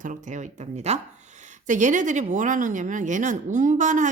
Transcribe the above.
되어 있답니다. 자, 얘네들이 뭘 하느냐면 얘는 운반하여.